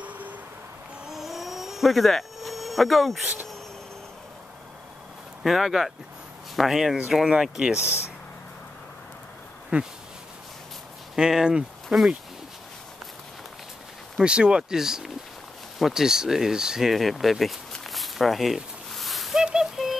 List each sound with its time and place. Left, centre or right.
1.0 s a sound: centre
5.4 s speech: centre
9.7 s speech: centre
11.1 s speech: centre
14.2 s speech: centre
16.9 s speech: centre
17.9 s a sound: centre